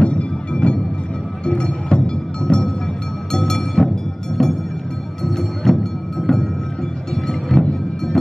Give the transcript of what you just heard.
(no speech)